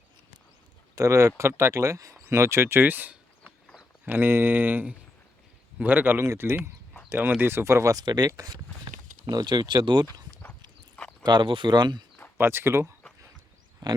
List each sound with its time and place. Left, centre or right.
0.9 s speech: right
6.2 s speech: right
7.1 s speech: right
7.9 s speech: right
12.4 s speech: right
13.8 s speech: right